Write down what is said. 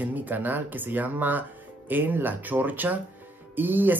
En mi canal que se llama En la Chorcha. Y